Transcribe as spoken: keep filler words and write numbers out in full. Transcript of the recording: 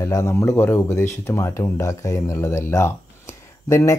അല്ല നമ്മൾ കുറേ ഉപദേശിച്ച് മാറ്റം ഉണ്ടാക്കുക എന്നുള്ളതല്ല. Then.